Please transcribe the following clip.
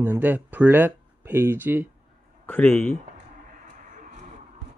있는데 블랙, 베이지, 그레이.